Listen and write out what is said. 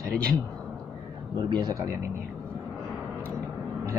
Region luar biasa kalian ini.